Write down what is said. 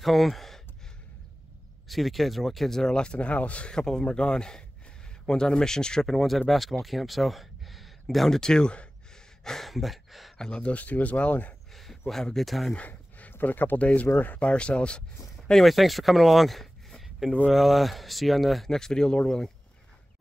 Home, see the kids, or what kids that are left in the house. A couple of them are gone. One's on a missions trip and one's at a basketball camp, so I'm down to two. But I love those two as well, and we'll have a good time for the couple days we're by ourselves. Anyway, thanks for coming along, and we'll see you on the next video, Lord willing.